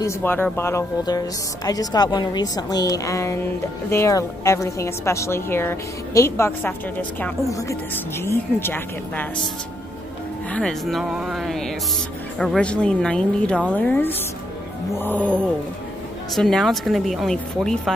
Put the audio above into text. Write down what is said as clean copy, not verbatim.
These water bottle holders. I just got one recently and they are everything, especially here. $8 after discount. Oh, look at this jean jacket vest. That is nice. Originally $90. Whoa. So now it's going to be only 45.